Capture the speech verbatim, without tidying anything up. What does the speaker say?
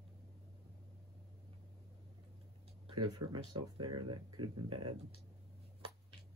Could have hurt myself there. That could have been bad.